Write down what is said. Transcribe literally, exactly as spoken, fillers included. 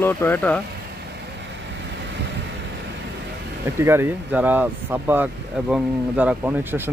Toyota একটি গাড়ি, যারা সাব্বাক এবং যারা কনস্ট্রাকশন।